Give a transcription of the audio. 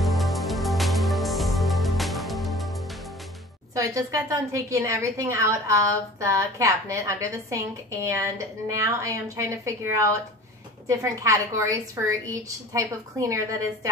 So I just got done taking everything out of the cabinet under the sink, and now I am trying to figure out different categories for each type of cleaner that is